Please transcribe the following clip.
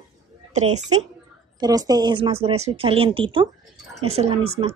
13, pero este es más grueso y calientito. Esa es la misma.